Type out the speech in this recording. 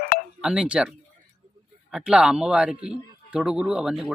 అందించారు. అట్లా అమ్మవారికి తొడుగులు అవన్నీ కూడా.